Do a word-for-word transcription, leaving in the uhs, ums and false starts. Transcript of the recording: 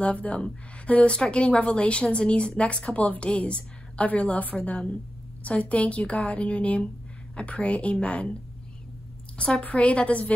Love them. That they will start getting revelations in these next couple of days of your love for them. So I thank you, God, in your name I pray, amen. So I pray that this video